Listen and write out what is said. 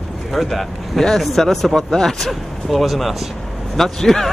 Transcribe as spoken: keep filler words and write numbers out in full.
You heard that? Yes, tell us about that. Well, it wasn't us. Not you.